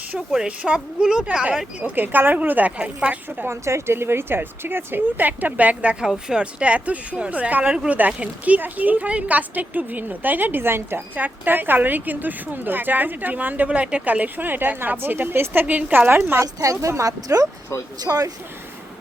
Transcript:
500 করে সবগুলো কালার। ওকে, কালারগুলো দেখাই। 550 ডেলিভারি চার্জ, ঠিক আছে। কিউট একটা ব্যাগ দেখাও শিওর, সেটা এত সুন্দর। কালারগুলো দেখেন কি কিউট। এখানে কাজটা একটু ভিন্ন, তাই না? ডিজাইনটা চারটা কালারই কিন্তু সুন্দর। যার ডিমান্ডেবল একটা কালেকশন এটা না, এটা পেস্তা গ্রিন কালার, মাছ থাকবে মাত্র 600।